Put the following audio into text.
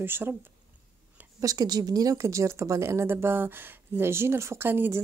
يشرب باش كتجي بنينه وكتجي رطبه، لأن دابا العجينة الفوقانيه ديال.